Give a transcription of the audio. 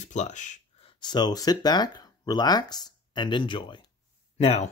Plush. So sit back, relax, and enjoy. Now,